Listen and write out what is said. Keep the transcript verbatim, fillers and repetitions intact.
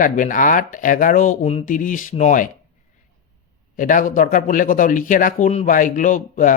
কাটবেন আট, এগারো, উনতিরিশ, নয়। এটা দরকার পড়লে কোথাও লিখে রাখুন বা এগুলো।